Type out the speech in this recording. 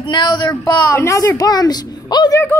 Now they're bombs. But now they're bombs. Oh, there goes.